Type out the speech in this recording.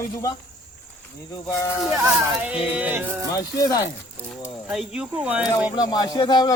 વિધુબા? માસીએ થાય. થઈ ગયું કું? એટલે આપણા માસીએ થાય.